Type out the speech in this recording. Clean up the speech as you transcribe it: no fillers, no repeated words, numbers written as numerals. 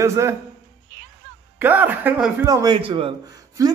Beleza? Caralho, mano, finalmente, mano.